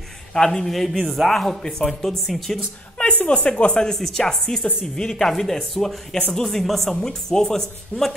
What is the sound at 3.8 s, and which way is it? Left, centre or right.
Speech, centre.